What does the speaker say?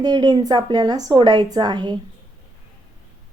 1.5 inch आपल्याला सोडायचं आहे.